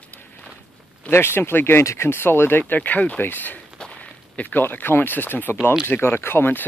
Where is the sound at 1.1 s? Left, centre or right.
Left.